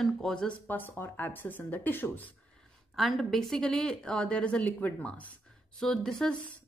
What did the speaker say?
Causes pus or abscess in the tissues, and basically there is a liquid mass. So this is